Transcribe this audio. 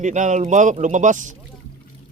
Hindi na lumabas.